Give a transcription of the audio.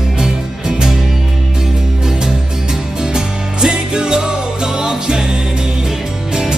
Take a load off Fanny.